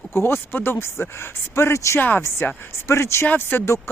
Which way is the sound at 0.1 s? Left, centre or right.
Left.